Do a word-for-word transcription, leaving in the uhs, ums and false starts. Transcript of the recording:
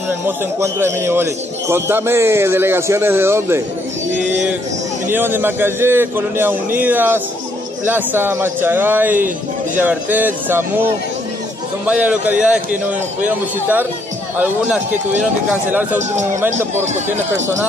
Un hermoso encuentro de mini vóley. Contame, delegaciones de dónde. Y vinieron de Makallé, Colonias Unidas, Plaza, Machagai, Villa Berthet, Samú. Son varias localidades que nos pudieron visitar, algunas que tuvieron que cancelarse a último momento por cuestiones personales.